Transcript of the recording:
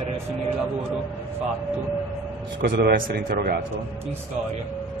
Finire il lavoro fatto. Su cosa doveva essere interrogato? In storia.